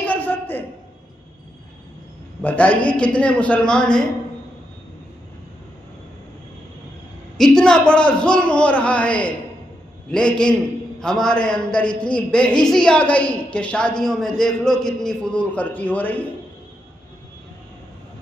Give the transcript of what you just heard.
कर सकते। बताइए कितने मुसलमान हैं? इतना बड़ा जुल्म हो रहा है, लेकिन हमारे अंदर इतनी बेहिसी आ गई कि शादियों में देख लो कितनी फुजूल खर्ची हो रही है।